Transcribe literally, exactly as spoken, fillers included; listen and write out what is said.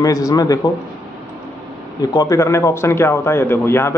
Image इसमें देखो, ये कॉपी करने का ऑप्शन क्या होता है, ये देखो यहाँ पे।